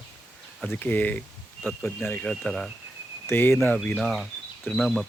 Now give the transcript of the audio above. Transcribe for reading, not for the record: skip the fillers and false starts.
ಅದಕ್ಕೆ ತತ್ವಜ್ಞಾನಿ ಹೇಳ್ತಾರ, ತೇನ ವಿನಾ ತೃಣಮ.